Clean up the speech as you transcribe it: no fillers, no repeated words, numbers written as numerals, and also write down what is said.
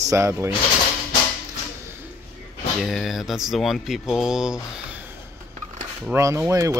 Sadly. Yeah, that's the one people run away with.